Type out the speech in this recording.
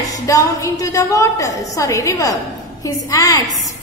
Down into the water, sorry, river. His axe.